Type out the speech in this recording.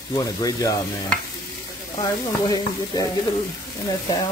Doing a great job, man. All right, we're gonna go ahead and get that. Get it in that towel.